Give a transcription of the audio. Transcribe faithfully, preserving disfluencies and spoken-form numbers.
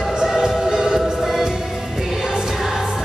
To lose, and it feels just.